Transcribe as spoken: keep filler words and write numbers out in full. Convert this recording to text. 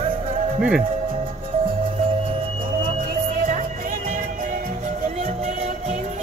Miren.